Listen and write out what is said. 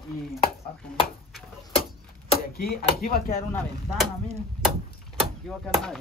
Y aquí va a quedar una ventana, miren. Aquí va a quedar una